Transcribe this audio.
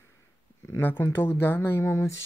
Nakon tog dana imam osjećaj.